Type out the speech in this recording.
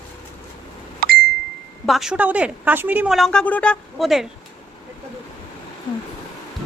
বাক্সটা ওদের, কাশ্মীরি লঙ্কা গুঁড়োটা ওদের।